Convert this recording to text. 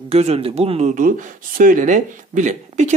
Göz önünde bulundurduğu söylenebilir. Bir